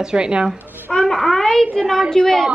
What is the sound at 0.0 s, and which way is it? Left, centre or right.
Speech, right.